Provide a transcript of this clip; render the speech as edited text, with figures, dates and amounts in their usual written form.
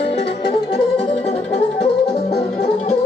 (no speech)